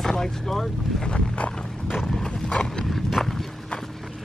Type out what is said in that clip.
Light start.